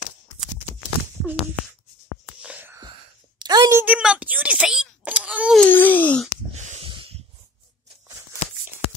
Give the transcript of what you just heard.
I need to get my beauty sleep.